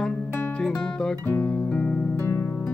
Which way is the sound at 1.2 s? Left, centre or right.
Left.